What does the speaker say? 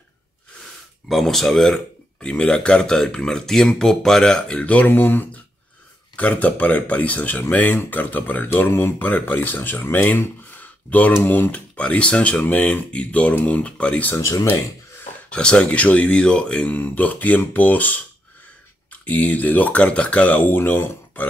Vamos a ver primera carta del primer tiempo para el Dortmund, carta para el Paris Saint-Germain, carta para el Dortmund, para el Paris Saint-Germain, Dortmund, Paris Saint-Germain y Dortmund, Paris Saint-Germain. Ya saben que yo divido en dos tiempos y de dos cartas cada uno para